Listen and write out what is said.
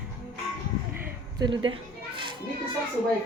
चलू द्या. सासूबाई.